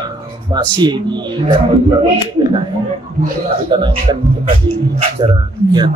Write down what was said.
Masih di level 2 PPKM, tapi karena ini kan kita di acara kegiatan.